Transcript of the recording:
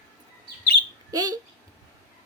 এই।